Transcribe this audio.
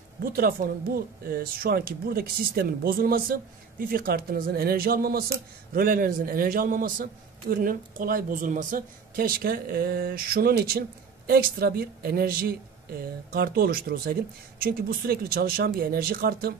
Bu trafonun, bu şu anki buradaki sistemin bozulması, Wi-Fi kartınızın enerji almaması, rölelerinizin enerji almaması, ürünün kolay bozulması. Keşke şunun için ekstra bir enerji kartı oluşturulsaydı. Çünkü bu sürekli çalışan bir enerji kartı.